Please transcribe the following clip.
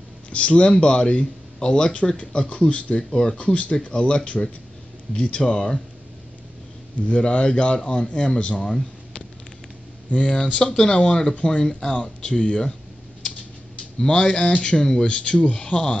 Slimbody electric acoustic or acoustic electric guitar that I got on Amazon. And something I wanted to point out to you, my action was too high.